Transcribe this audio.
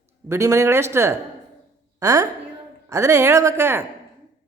ಬಿಡಿ ಮನೆಗಳು ಎಷ್ಟು? ಹಾಂ, ಅದನ್ನೇ ಹೇಳ್ಬೇಕ.